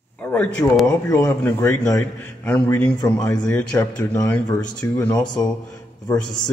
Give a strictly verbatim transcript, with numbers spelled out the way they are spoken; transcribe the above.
All right, you all. I hope you all having a great night. I'm reading from Isaiah chapter nine, verse two, and also verses six.